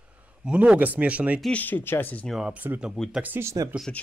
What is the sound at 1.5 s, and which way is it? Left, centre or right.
Speech, left.